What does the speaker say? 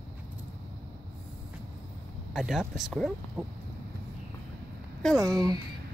Adopt a squirrel? Oh. Hello.